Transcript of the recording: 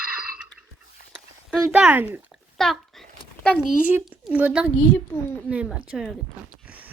일단 딱 20, 이거 딱 20분에 맞춰야겠다.